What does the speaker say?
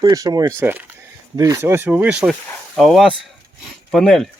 Пишемо і все. Дивіться, ось ви вийшли, а у вас панель.